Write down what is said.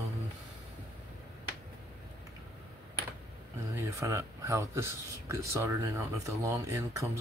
I need to find out how this gets soldered in. I don't know if the long end comes